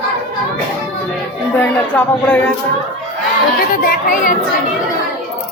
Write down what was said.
দেখ না, চাপা পড়ে গেছে। ওকে তো দেখাই যাচ্ছে না।